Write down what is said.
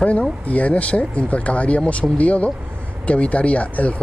Freno y en ese intercalaríamos un diodo que evitaría el